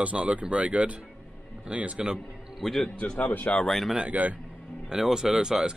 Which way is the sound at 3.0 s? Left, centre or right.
Left.